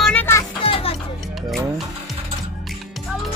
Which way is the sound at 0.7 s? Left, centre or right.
Left.